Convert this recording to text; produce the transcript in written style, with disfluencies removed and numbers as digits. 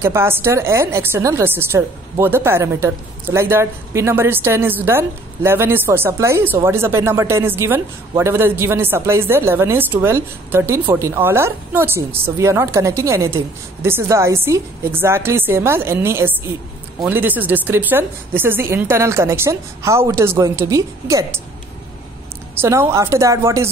Capacitor and external resistor, both the parameter. So like that, pin number is 10 is done, 11 is for supply. So what is the pin number 10 is given, whatever the given is supply is there, 11 is 12, 13, 14, all are no change. So we are not connecting anything. This is the IC, exactly same as NESE. Only this is description, this is the internal connection, how it is going to be get. So now after that, what is